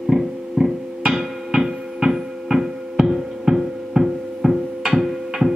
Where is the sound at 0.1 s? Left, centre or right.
Centre.